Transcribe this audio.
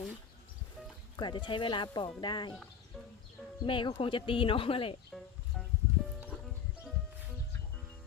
กว่าจะใช้เวลาปอกได้ แม่ก็คงจะตีน้องแหละ